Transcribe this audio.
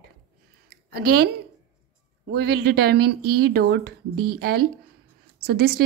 Again, we will determine E dot dl. So this